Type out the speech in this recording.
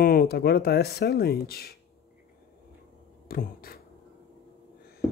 Pronto, agora tá excelente. Pronto.